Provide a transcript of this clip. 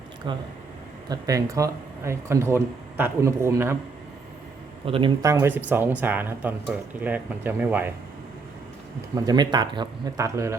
ก็ ตัดแปลงข้อไอ้ control ตัดอุณหภูมินะครับ เพราะตอนนี้มันตั้งไว้ 12 องศานะครับ ตอนเปิดแรกๆมันจะไม่ไหว มันจะไม่ตัดครับ ไม่ตัดเลยละ